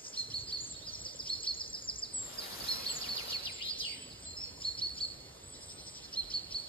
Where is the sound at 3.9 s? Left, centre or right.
Centre.